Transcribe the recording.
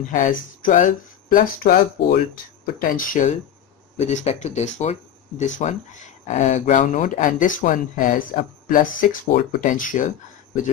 Has 12 plus 12 volt potential with respect to this one ground node, and this one has a plus 6 volt potential with